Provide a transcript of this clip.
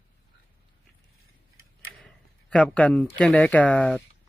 ครับกันจังใดก็